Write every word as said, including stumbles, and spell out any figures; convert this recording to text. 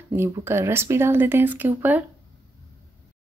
नींबू का रस भी डाल देते हैं इसके ऊपर।